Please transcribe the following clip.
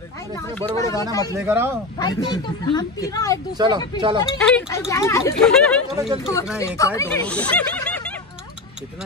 इतने बड़े बड़े दाने मत लेकर आओ। भाई हम तीनों एक दूसरे चलो चलो चलो जल्दी। इतना एक है दोनों के, कितना।